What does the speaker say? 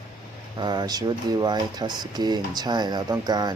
Choose device touch screen ใช่เราต้องการ